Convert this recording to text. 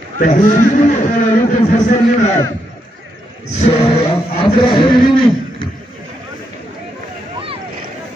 تحية لكم الفرسان اللي معاك. عبد الرحيم.